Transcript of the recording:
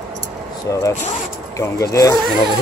So that's going good there. And over